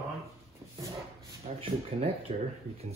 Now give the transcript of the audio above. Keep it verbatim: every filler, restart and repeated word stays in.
Actual connector, you can